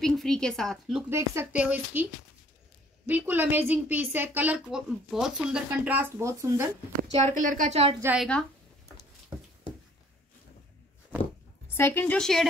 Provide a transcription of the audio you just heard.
Shipping free के साथ। Look देख सकते हो इसकी, बिल्कुल अमेजिंग पीस है। कलर बहुत सुंदर, कंट्रास्ट बहुत सुंदर, 4 कलर का चार्ट जाएगा। सेकंड जो शेड।